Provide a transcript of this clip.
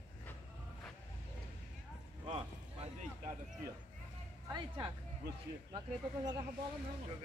Ó, mais deitado aqui, ó. Aí, Tchaca. Você. Não acreditou que eu jogava bola, não.